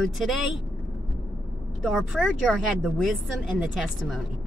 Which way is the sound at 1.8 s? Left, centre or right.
Centre.